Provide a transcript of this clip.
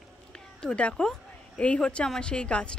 তো দেখো এই হচ্ছে আমার সেই গাছটা।